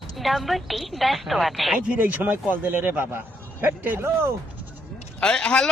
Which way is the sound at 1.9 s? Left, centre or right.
Right.